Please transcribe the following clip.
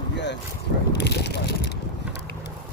Yeah.